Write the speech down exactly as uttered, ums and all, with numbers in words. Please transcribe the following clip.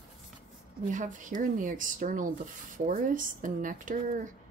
We have here in the external the forest, the nectar,